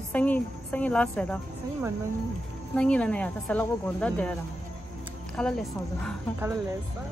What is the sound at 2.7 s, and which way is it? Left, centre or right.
Speech, centre.